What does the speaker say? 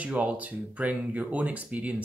You all to bring your own experience.